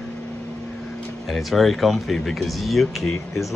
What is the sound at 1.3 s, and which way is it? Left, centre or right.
Speech, centre.